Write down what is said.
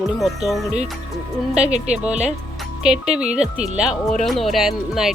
തുണി മൊത്തവും കൂടി ഉണ്ട കെട്ടിയ പോലെ കെട്ട് വീഴത്തില്ല, ഓരോന്നോരോന്നായിട്ട്.